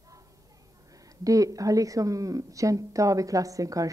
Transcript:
De har liksom känt av i klassen kanske.